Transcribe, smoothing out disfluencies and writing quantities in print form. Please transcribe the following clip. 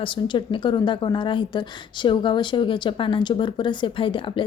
पासून चटणी करून दाखवणार आहे. तर शेवगा व शेवग्याच्या पानांचे भरपूर असे फायदे आपल्या.